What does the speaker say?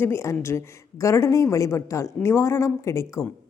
அன்று கருடனை வழிபட்டால் நிவாரணம் கிடைக்கும்.